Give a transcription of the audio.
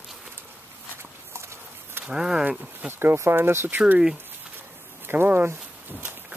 Alright, let's go find us a tree. Come on.